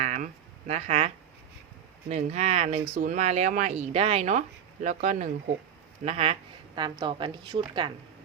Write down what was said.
3 นะคะ 15 10 มาแล้วมาอีกได้เนาะแล้วก็ 16 นะคะ ตามต่อกันที่ชุดกัน